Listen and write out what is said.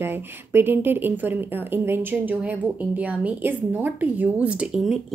जाए, patented invention जो है वो इंडिया में is not used in.